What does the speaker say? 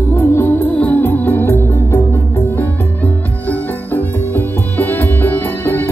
Pulang.